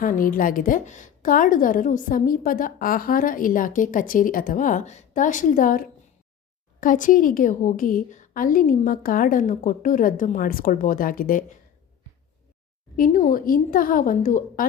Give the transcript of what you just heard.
ನೀಡಲಾಗಿದೆ. ಕಾರ್ಡುದಾರರು ಸಮೀಪದ ಆಹಾರ ಇಲಾಖೆ ಕಚೇರಿ ಅಥವಾ ತಹಶೀಲ್ದಾರ್ ಕಚೇರಿಗೆ ಹೋಗಿ ಅಲ್ಲಿ ನಿಮ್ಮ ಕಾರ್ಡನ್ನು ಕೊಟ್ಟು ರದ್ದು ಮಾಡಿಸ್ಕೊಳ್ಬೋದಾಗಿದೆ. ಇನ್ನು ಇಂತಹ ಒಂದು.